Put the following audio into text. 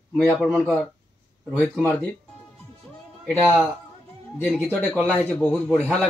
ମୁଇଁ ଆପଣମାନଙ୍କର ରୋହିତ କୁମାର ଦୀପ। ଏଟା ଯେନ୍ ଗୀତଟେ କଲା ହେଇଛେ, ବହୁତ ବଢ଼ିଆ।